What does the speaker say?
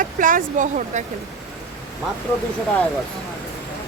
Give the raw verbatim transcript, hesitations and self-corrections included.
Plus বহর দেখেন। মাত্র দুশো টাকা গজ।